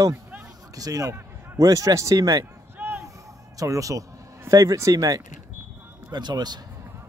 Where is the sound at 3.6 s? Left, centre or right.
Right.